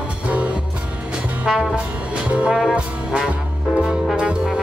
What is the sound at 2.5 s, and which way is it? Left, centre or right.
Music, centre.